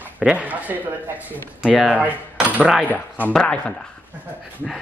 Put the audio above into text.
But yeah. I say it with an accent. Ja, braai dag. Gaan braai vandag.